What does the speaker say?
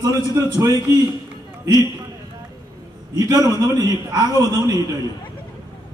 चलचित्र छोए कि hit, heater भन्दा पनि हिट, आगो भन्दा पनि हिट अहिले।